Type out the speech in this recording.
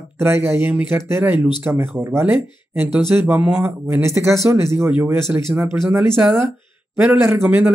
traiga ahí en mi cartera y luzca mejor, ¿vale? Entonces vamos, en este caso les digo, yo voy a seleccionar personalizada, pero les recomiendo.